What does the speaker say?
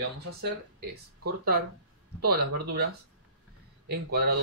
Que vamos a hacer es cortar todas las verduras en cuadrados.